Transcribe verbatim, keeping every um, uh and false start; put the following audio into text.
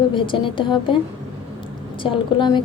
ভেজে নিতে হবে। চালগুলো আমি।